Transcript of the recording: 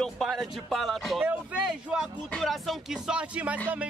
Então para de palatóta. Eu vejo a culturação, que sorte, mas também.